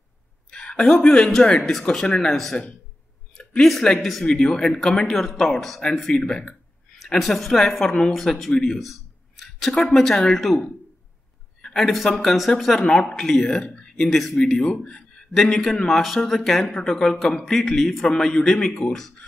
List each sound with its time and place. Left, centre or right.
0.5 s a woman's voice: centre
4.3 s a woman's voice: centre
8.7 s a sound: centre
9.9 s a woman's voice: centre
11.6 s a woman's voice: centre
13.5 s speech: left
14.0 s a woman's voice: centre
18.1 s a woman's voice: centre